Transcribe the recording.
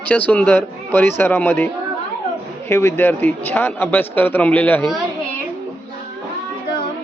सुंदर परिसरामध्ये हे विद्यार्थी छान अभ्यास करत रमलेले आहेत. Overhead. The.